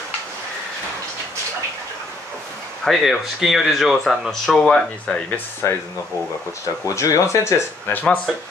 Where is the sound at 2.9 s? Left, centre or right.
Centre.